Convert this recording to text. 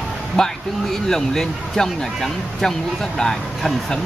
Bại tướng Mỹ lồng lên trong Nhà Trắng, trong Ngũ Giác Đài, thần sấm.